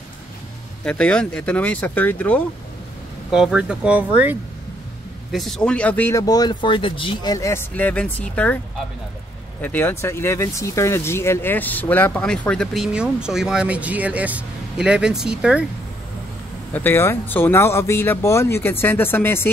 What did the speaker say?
Ito yon. Ito naman yung sa third row. Covered na covered. This is only available for the GLS 11-seater. Ito yon sa 11-seater na GLS. Wala pa kami for the premium. So yung mga may GLS 11-seater. Ito yon. So now available. You can send us a message.